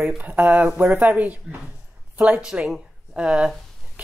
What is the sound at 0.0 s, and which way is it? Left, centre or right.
Speech, right.